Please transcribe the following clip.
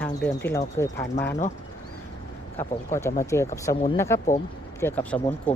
ทางเดิมที่เราเคยผ่านมาเนาะ ครับผมก็จะมาเจอกับสมุนนะครับผมเจอกับสมุนกลุ่ม